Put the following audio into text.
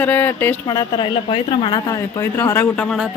Taste ಮಾಡತ್ತಾರ ಇಲ್ಲ, ಪವಿತ್ರ ಮಾಡತ್ತಾಳ. ಪವಿತ್ರ ಹೊರಗೆ ಊಟ ಮಾಡತ್ತಾಳ.